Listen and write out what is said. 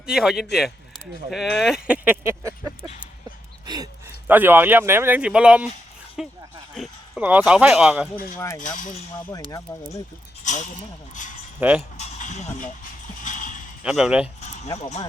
จี้เขากินเตี๋ย เฮ้ย เจ้าสิออกเลี่ยมไหนมันยังสิบลม ต้องเอาเสาไฟออกอะ มื้อหนึงว่าให้ยับมื้อหนึงว่าบ่ให้ยับว่าก็เลยถอยกันมาซั่น เฮ้ย อยู่หั่นแหละ งั้นแบบเลย ยับออกมา